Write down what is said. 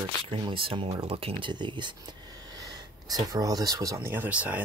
Extremely similar looking to these, except for all this was on the other side.